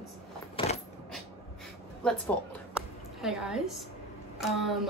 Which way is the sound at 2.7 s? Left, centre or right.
Centre.